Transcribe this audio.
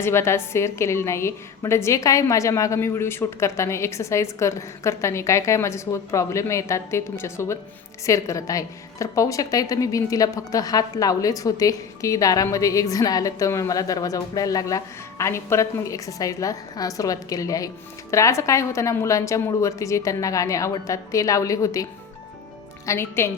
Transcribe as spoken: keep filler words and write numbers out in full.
अजिबात आज शेअर केलेली नाही आहे. म्हणजे जे काय माझ्या मागं मी व्हिडिओ शूट करताना, एक्सरसाइज कर करताना काय काय माझ्यासोबत प्रॉब्लेम येतात ते तुमच्यासोबत शेअर करत आहे. तर पाहू शकता, इथं मी भिंतीला फक्त हात लावलेच होते की दारामध्ये एक जण आलं, तर मला दरवाजा उघडायला लागला आणि परत मग एक्सरसाइजला सुरुवात केलेली आहे. तर आज काय होतं ना, मुलांच्या मूडवरती जे त्यांना गाणे आवडतात ते लावले होते आणि त्यांच्या.